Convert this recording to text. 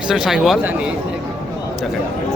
শাহিওয়াল। দেখেন।